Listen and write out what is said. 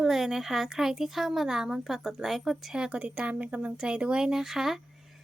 เลยนะคะ ใครที่เข้ามาแล้วมันฝากกดไลค์ กดแชร์ กดติดตามเป็นกำลังใจด้วยนะคะ